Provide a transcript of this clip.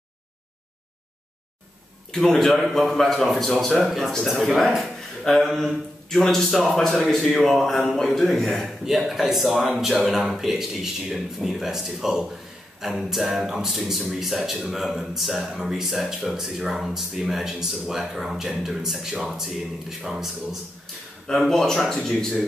Good morning, Joe. Welcome back to Alfred Salter. Nice to have you back. Do you want to just start off by telling us who you are and what you're doing here? Yeah, okay, so I'm Joe and I'm a PhD student from the University of Hull, and I'm just doing some research at the moment, and my research focuses around the emergence of work around gender and sexuality in English primary schools. What attracted you to